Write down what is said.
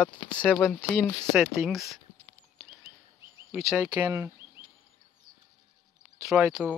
17 settings which I can try to